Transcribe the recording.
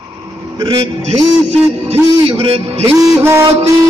रिद्धि सिद्धि वृद्धि होती।